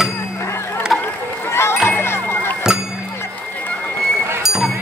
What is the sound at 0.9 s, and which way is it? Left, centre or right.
Run, centre.